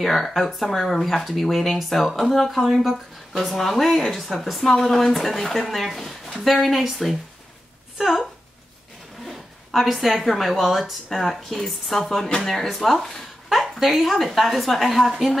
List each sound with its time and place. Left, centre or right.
0.0 s speech: centre